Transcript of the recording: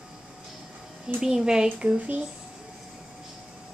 Are you being very goofy?